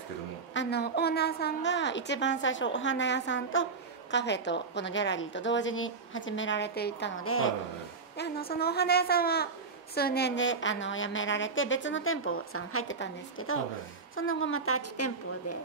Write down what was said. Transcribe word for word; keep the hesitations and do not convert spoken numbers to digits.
けども。あのオーナーさんが一番最初お花屋さんとカフェとこのギャラリーと同時に始められていたので、はいはいはい。であのそのお花屋さんは数年であの辞められて別の店舗さん入ってたんですけど、はいはい。その後また空き店舗で。